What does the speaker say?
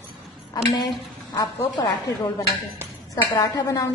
अब मैं आपको पराठे रोल बना के इसका पराठा बनाऊंगी।